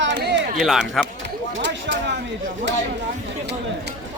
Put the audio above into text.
อิหร่านครับ